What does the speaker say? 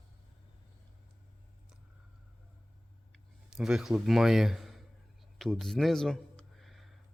Вихлоп має тут знизу.